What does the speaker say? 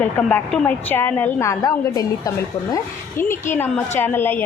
Welcome back to my channel. நான் தான் உங்கள் டெல்லி தமிழ் பொண்ணு. இன்றைக்கி நம்ம சேனலில்.